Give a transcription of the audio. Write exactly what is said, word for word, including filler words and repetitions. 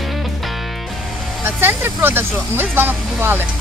На центрі продажу ми з вами побували.